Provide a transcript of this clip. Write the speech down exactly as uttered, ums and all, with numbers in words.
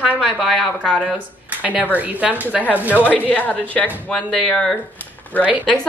Time I buy avocados, I never eat them because I have no idea how to check when they are right. Next